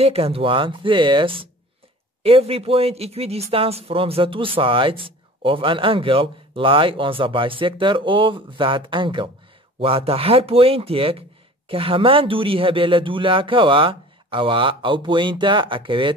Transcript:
Second one says every point equidistant from the two sides of an angle lie on the bisector of that angle. واتە هەر point ێک کە هەمان دووری هەبێ لە دوولاکەوە، ئەوە ئەو point ە ئەکەوێت.